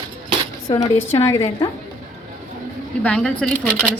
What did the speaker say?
So ನೋಡಿ, ಎಷ್ಟು ಚೆನ್ನಾಗಿದೆ ಅಂತ. ಈ ಬ್ಯಾಂಗಲ್ಸ್ ಅಲ್ಲಿ ಫೋರ್ ಕಲರ್ಸ್.